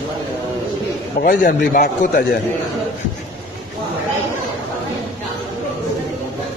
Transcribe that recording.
Pokoknya jangan beli bakut aja.